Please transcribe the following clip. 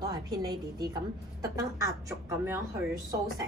都係偏 lady 啲，咁特登壓軸咁樣去 show 成。